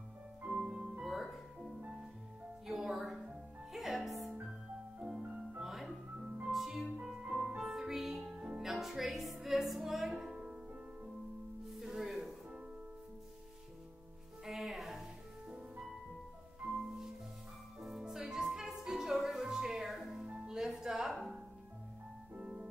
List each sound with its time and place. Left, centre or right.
0.6 s music: centre
1.0 s music: centre
5.6 s music: centre
8.3 s music: centre
8.6 s music: centre
10.3 s music: centre
11.6 s music: centre
14.4 s music: centre
17.7 s music: centre
22.4 s music: centre